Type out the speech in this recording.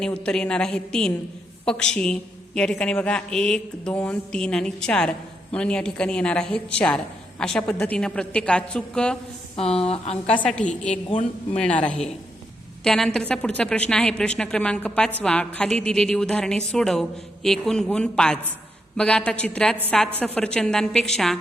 उत्तर येणार आहे 3. पक्षी या ठिकाणी बघा 1, 2, 3 आणि 4, म्हणून या ठिकाणी येणार आहे 4. अशा पद्धतीनं प्रत्येक अचूक अंकासाठी एक गुण मिळणार आहे. त्यानंतरचा पुढचा प्रश्न आहे प्रश्न क्रमांक 5वा, खाली दिलेली उदाहरणे सोडव, एकूण गुण 5. बघा आता चित्रात 7 सफरचंदांपेक्षा